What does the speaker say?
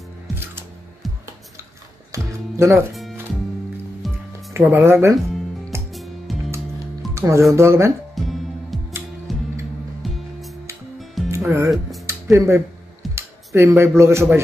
ধন্যবাদ, সবাই ভালো থাকবেন, আমার জন্য দোয়া করবেন। আর প্রেম ভাই ব্লগে সবাই।